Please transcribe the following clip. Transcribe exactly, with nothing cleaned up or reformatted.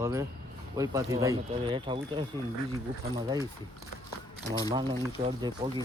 હવે ઓઈ પાછી જાય તો હવે હેઠા ઉતરે છે ને બીજી ગુફામાં જાય છે. અમારા માનવની તો અડધે પોગી.